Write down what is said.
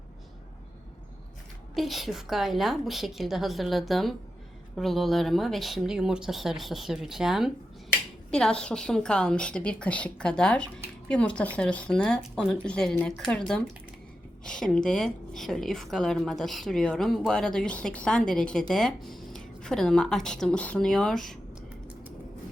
5 yufkayla bu şekilde hazırladım rulolarımı ve şimdi yumurta sarısı süreceğim. Biraz sosum kalmıştı, bir kaşık kadar. Yumurta sarısını onun üzerine kırdım. Şimdi şöyle yufkalarıma da sürüyorum. Bu arada 180 derecede fırınımı açtım, ısınıyor.